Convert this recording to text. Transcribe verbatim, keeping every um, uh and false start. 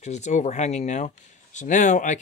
'cause it's overhanging now. So now I